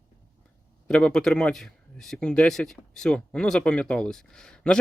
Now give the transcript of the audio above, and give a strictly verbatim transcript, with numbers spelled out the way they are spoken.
Треба потримати секунд десять. Все, воно запам'яталось.